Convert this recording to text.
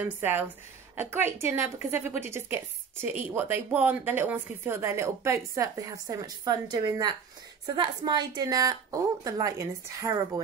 Themselves a great dinner because everybody just gets to eat what they want. The little ones can fill their little boats up. They have so much fun doing that. So that's my dinner. Oh, the lighting is terrible.